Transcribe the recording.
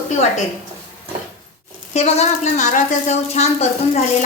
सोपी वाटेल. हे बघा, आपला नारळाचा चव छान परतून झालेला.